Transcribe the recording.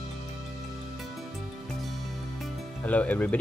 Hello everybody.